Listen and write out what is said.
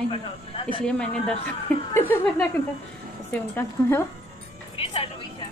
इसलिए मैंने दर्शन रख दिया, उससे उनका।